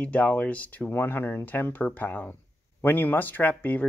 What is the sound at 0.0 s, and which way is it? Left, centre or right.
Speech, left.